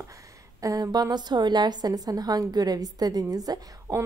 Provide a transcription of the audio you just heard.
Bana söylerseniz hani hangi görev istediğinizi.